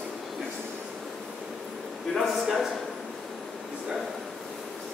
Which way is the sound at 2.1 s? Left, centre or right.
Centre.